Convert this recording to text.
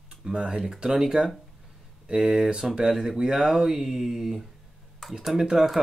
más electrónica. Son pedales de cuidado y están bien trabajados.